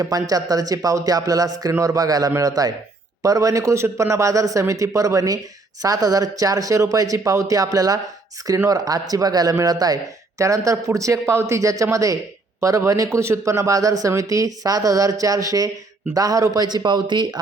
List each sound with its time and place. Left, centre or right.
0.0 s a man's voice: right